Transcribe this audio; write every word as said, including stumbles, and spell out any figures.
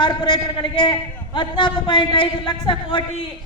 ಕಾರ್ಪೊರೇಟರ್ಗಳಿಗೆ ಹದಿನಾಲ್ಕು ಪಾಯಿಂಟ್ ಐದು ಲಕ್ಷ ಕೋಟಿ.